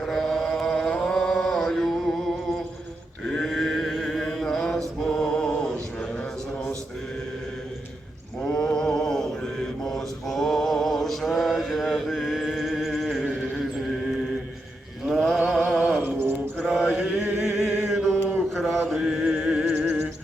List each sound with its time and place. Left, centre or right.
0.0 s chant: centre
0.9 s music: centre
3.2 s chant: centre
4.4 s mantra: centre
4.9 s a sound: centre
8.4 s mantra: centre
15.1 s a sound: centre
16.6 s mantra: centre
19.3 s music: centre
19.8 s music: centre